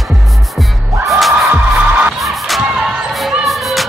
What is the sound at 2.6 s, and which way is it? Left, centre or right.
Music, centre.